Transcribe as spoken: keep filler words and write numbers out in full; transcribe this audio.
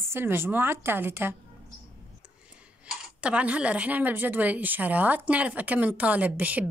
المجموعة الثالثة. طبعا هلا رح نعمل بجدول الإشارات، نعرف كم من طالب بحب.